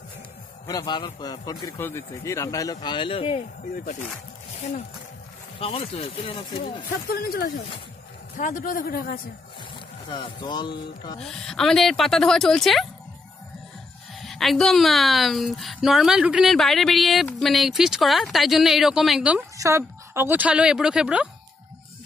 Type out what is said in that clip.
ওরা বারবার ফোন করে খোঁজ দিচ্ছে কি রান্না হলো, খাওয়া হলো। ওই পার্টি কেন আমাদের সব তুলে নিয়ে চলে আসো। থালা দুটো দেখো ঢাকা আছে। আচ্ছা জলটা আমাদের পাতা ধোয়া চলছে। একদম নর্মাল রুটিনের বাইরে বেরিয়ে মানে ফিস্ট করা, তাই জন্য এরকম একদম সব অগোছালো এবড়ো খেবড়ো।